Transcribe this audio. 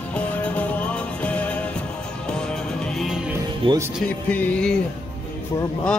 Was TP for my.